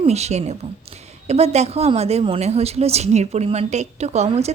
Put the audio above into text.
মিশিয়ে নেব। এবার দেখো আমাদের মনে হয়েছিল চিনির পরিমাণটা একটু কম হয়েছে।